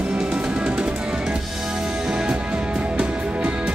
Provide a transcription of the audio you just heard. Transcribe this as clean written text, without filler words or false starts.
(no speech)